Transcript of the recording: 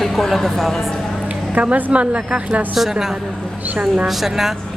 כל הדבר הזה. כמה זמן לקח לעשות דבר הזה? שנה. שנה.